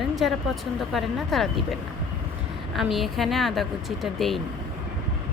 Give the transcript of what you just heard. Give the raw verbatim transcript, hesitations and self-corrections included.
যারা পছন্দ করেন না তারা দিবেন না। আমি এখানে আদা কুচিটা দেইনি।